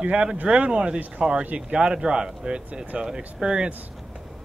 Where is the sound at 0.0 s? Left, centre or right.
Right.